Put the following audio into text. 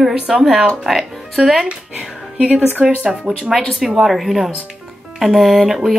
Somehow. Alright, so then you get this clear stuff, which might just be water, who knows. And then we